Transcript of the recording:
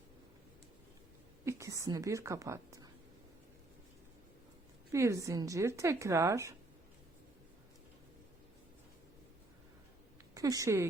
İkisini bir kapattım. Bir zincir, tekrar köşeye.